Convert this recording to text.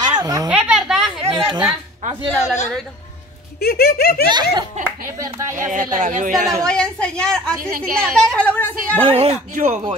Es verdad, es verdad. Así la negrita. Es verdad, ya se la voy a enseñar así sin nada. Venga, se la voy a enseñar ahorita. Yo voy.